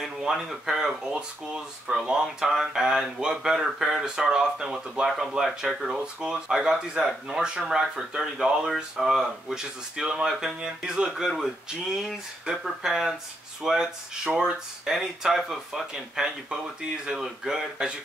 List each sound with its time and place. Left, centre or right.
0.0 s speech: centre
7.4 s speech: centre
12.6 s speech: centre